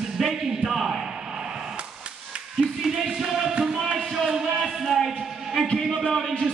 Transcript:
They can die. You see, they showed up to my show last night and came about in just